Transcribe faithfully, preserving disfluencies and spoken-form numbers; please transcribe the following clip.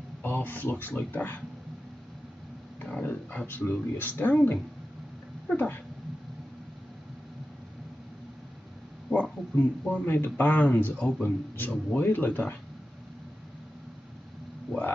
Off looks like that. That is absolutely astounding. Look at that. What opened, what made the bands open so wide like that? Wow.